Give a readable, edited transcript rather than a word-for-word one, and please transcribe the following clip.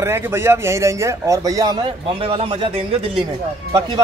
रहे हैं कि भैया आप यहीं रहेंगे और भैया हमें बॉम्बे वाला मजा देंगे दिल्ली में, पक्की बात।